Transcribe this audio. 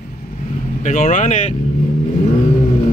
They gonna run it.